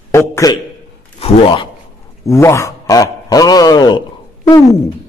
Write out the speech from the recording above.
Ok. Wah. Wah. Ha, ha.